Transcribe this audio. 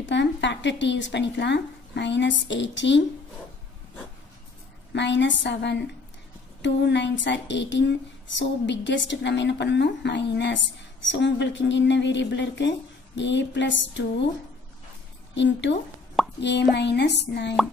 இப்போ factor D use பண்ணிக்கலாம். Minus 18 minus 7, 2 nines are 18. So பிக்கெஸ்ட்டுக்கு நம்ம என்ன பண்ணணும்? மைனஸ். ஸோ உங்களுக்கு இங்கே என்ன வேரியபிள் இருக்குது? A plus 2 into A minus 9.